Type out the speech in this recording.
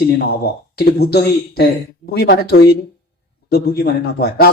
Sini no obo. Kintu Buddho hi te bugi mane toin, Buddho bugi mane no toi.